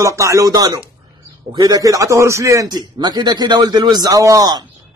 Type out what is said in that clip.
لقع لودانه وكده كده. هتهرش ليه انت؟ ما كده كده ولد الوز عوام.